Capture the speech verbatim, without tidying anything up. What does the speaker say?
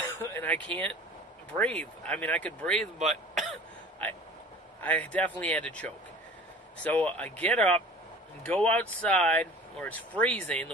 And I can't breathe. I mean, I could breathe, but I, I definitely had to choke. So I get up and go outside where it's freezing.